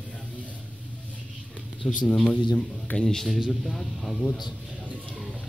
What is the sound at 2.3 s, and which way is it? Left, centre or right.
Speech, left.